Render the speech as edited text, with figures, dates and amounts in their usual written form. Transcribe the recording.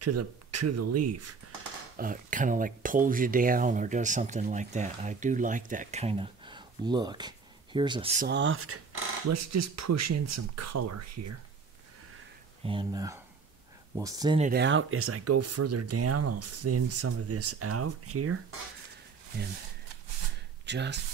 to the leaf. Kind of like pulls you down or does something like that. I do like that kind of look. Here's a soft. Let's just push in some color here. And we'll thin it out as I go further down. I'll thin some of this out here. And just